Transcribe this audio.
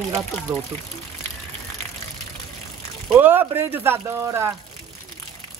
Pros outros. Ô, brinde Isadora!